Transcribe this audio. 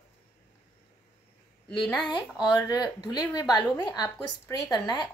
लेना है और धुले हुए बालों में आपको स्प्रे करना है।